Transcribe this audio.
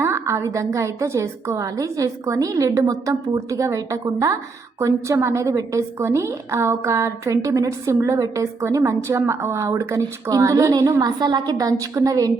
ఆ విధంగా అయితే చేసుకోవాలి. చేసుకొని లిడ్ మొత్తం పూర్తిగా పెట్టకుండా కొంచెం అనేది పెట్టేసుకొని ఒక 20 మినిట్స్ సిమ్లో పెట్టేసుకొని మంచిగా ఉడకనిచ్చుకోవాలి. ఇందులో నేను మసాలాకి దంచుకున్నవి.